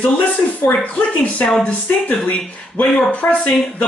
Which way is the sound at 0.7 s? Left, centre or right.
Left.